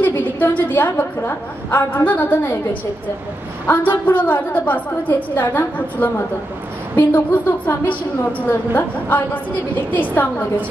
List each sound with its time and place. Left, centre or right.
0.0 s a woman's voice: left